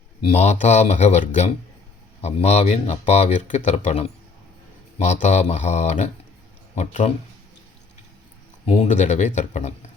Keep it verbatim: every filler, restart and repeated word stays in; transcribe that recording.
மாதாமக வர்க்கம், அம்மாவின் அப்பாவிற்கு தர்ப்பணம். மாதாமகான மற்றும் மூன்று தடவை தர்ப்பணம்.